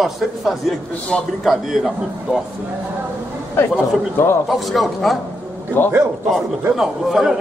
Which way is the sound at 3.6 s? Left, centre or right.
Left.